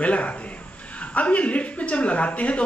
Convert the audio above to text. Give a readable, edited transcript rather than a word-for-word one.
पे लगाते हैं। अब ये लिप्स पे जब लगाते हैं तो